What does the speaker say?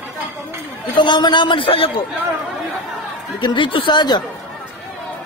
Kita aman-aman saja kok. Bikin ricuh saja.